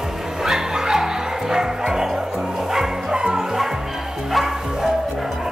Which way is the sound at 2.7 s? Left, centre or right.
Centre.